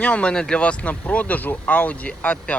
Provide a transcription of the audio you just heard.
У мене для вас на продажу Audi A5.